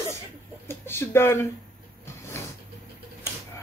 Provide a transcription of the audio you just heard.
She done.